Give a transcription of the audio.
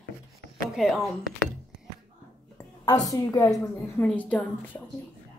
Okay, I'll see you guys when he's done. So.